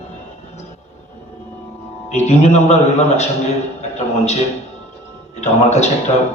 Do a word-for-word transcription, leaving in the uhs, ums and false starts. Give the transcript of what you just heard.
এই তিনজন আমরা রইলাম একসঙ্গে একটা মঞ্চে। এটা আমার কাছে একটা।